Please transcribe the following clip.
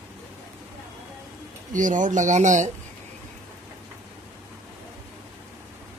ये रॉड लगाना है।